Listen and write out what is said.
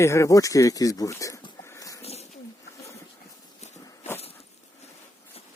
І грибочки якісь будуть.